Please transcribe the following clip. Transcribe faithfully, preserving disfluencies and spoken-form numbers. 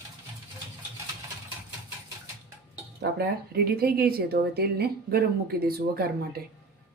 તો આપણે રેડી થઈ ગઈ છે. તો હવે તેલને ગરમ મૂકી દઈશું વઘાર માટે.